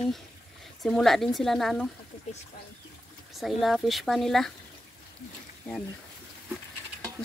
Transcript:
Simula din sila na ano sa ila fish pan nila. Yan.